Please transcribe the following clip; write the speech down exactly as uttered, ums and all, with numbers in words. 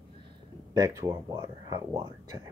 Back to our water, hot water time.